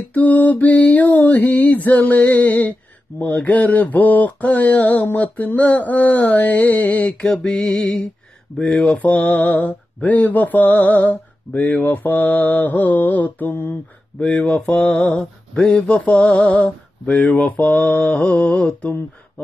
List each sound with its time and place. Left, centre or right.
0.1 s mantra: left
3.1 s mantra: left
3.4 s mantra: left
8.5 s speech: centre
9.3 s mantra: left
13.5 s a sound: left
14.2 s mantra: left
15.0 s a sound: centre
15.6 s speech: centre
15.9 s mantra: centre
17.0 s speech: centre
17.3 s mantra: left